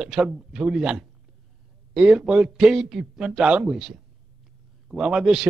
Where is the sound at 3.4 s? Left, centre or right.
Right.